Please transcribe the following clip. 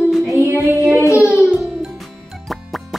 Ay, ay, ay.